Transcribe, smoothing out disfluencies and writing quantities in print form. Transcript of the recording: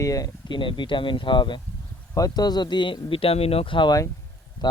দিয়ে কিনে ভিটামিন খাওয়াবে। হয়তো যদি ভিটামিনও খাওয়ায়।